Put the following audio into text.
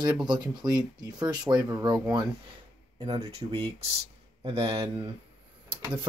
Was able to complete the first wave of Rogue One in under 2 weeks, and then the